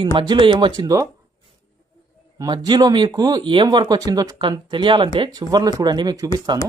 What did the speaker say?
మధ్యలో ఏం వచ్చిందో, మధ్యలో మీకు ఏం వర్క్ వచ్చిందో తెలియాలంటే చివర్లో చూడండి, మీకు చూపిస్తాను.